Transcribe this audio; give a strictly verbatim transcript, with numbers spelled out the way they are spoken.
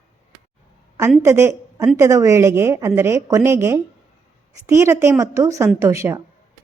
ಅಂತ್ಯದ ಅಂತ್ಯದ ವೇಳೆಗೆ, ಅಂದರೆ ಕೊನೆಗೆ, ಸ್ಥಿರತೆ ಮತ್ತು ಸಂತೋಷ.